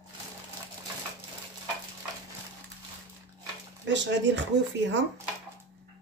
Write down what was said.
باش غادي نخويو فيها.